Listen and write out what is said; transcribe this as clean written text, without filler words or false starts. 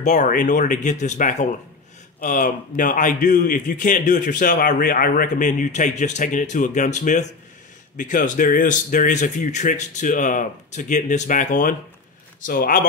Bar in order to get this back on. Now, if you can't do it yourself, I recommend you just taking it to a gunsmith, because there is a few tricks to getting this back on. So I've